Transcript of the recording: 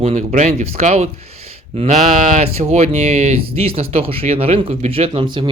Брендів Scout. На сьогодні, дійсно, з того, що є на ринку, в бюджетному сегменті.